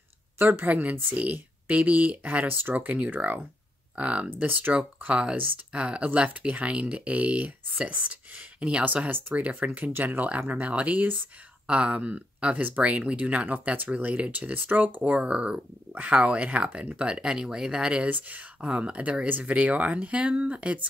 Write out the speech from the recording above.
Third pregnancy, baby had a stroke in utero. The stroke caused, left behind a cyst. And he also has 3 different congenital abnormalities of his brain. We do not know if that's related to the stroke or how it happened. But anyway, that is, there is a video on him. It's